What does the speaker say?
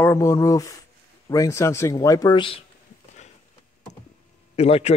Power moonroof, rain sensing wipers, electric.